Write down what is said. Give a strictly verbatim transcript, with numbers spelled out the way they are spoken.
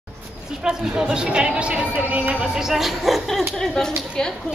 Se os próximos colaboradores ficarem com cheiro a sardinha, vocês já... Próximos quê?